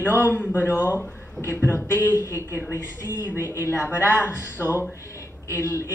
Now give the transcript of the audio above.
Hombro que protege, que recibe, el abrazo, el